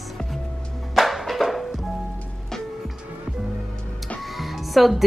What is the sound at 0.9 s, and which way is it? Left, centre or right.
Music, centre.